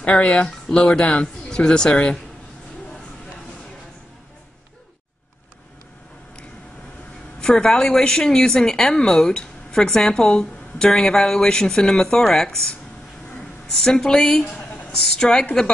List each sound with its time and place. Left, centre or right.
0.0 s speech: left
7.3 s speech: centre
14.6 s a sound: left
15.0 s a woman's voice: centre